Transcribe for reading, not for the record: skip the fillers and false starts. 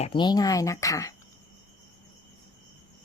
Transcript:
บง่ายๆนะคะ